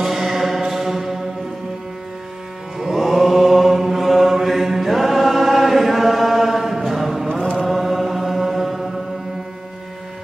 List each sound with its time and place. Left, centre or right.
0.0 s music: centre
2.8 s mantra: centre
7.5 s chant: centre